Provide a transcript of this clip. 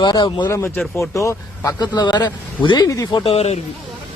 வேற முதலமைச்சர் போட்டோ, பக்கத்துல வேற உதயநிதி போட்டோ வேற இருக்கு.